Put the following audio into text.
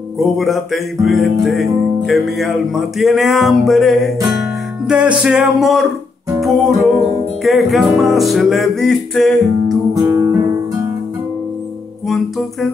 Cóbrate y vete, que mi alma tiene hambre de ese amor puro que jamás le diste tú. Cuánto te